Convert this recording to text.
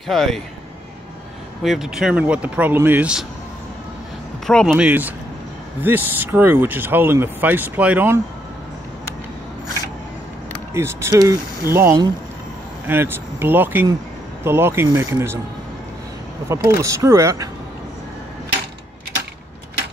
Okay, we have determined what the problem is. The problem is this screw, which is holding the faceplate on, is too long and it's blocking the locking mechanism. If I pull the screw out,